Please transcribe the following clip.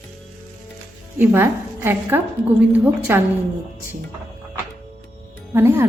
এবার 1 কাপ গোবিন্দভোগ চাল নিয়ে নিচ্ছি, মানে।